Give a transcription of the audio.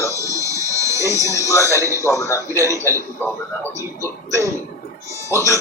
এই জিনিসগুলো খাইলে কিন্তু হবে না, বিরিয়ানি খাইলে কিন্তু হবে না, অতিরিক্ত তেল, অতিরিক্ত।